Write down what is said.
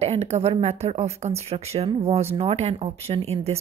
And cover method of construction was not an option in this.